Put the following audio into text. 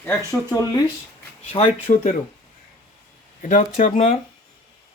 140 60 17। এটা হচ্ছে আপনার।